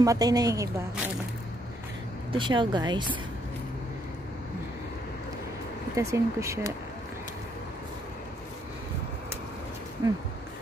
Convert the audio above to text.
Matay na yung iba. Kaya ito siya, guys. Pitasin ko siya.